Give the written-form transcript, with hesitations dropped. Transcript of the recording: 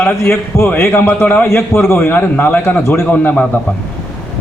झाडाची एक आंबा तोडावा, एक पोरग होईन. अरे नालायकांना जोडे काऊन नाही मारत आपण?